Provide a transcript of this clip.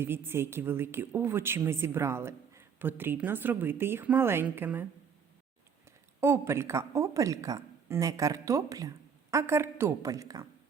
Дивіться, які великі овочі ми зібрали. Потрібно зробити їх маленькими. Опелька, опелька, не картопля, а картопелька.